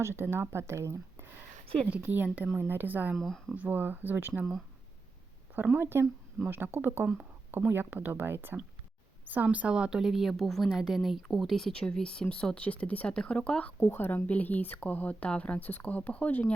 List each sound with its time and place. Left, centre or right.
0.0 s speech: right
1.9 s speech: right
2.5 s speech: right
3.2 s speech: centre
3.5 s speech: right
5.8 s speech: right
9.3 s speech: right
9.7 s a woman's voice: centre
10.0 s speech: centre
11.7 s speech: centre
12.6 s speech: left
13.8 s speech: left
14.3 s speech: left